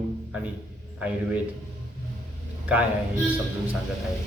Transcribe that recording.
आणि आयुर्वेद काय आहे हे समजून सांगत आहे.